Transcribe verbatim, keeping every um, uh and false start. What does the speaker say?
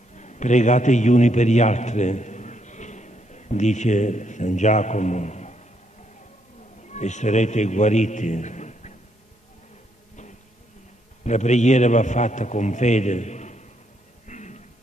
Pregate gli uni per gli altri, dice San Giacomo, e sarete guariti. La preghiera va fatta con fede.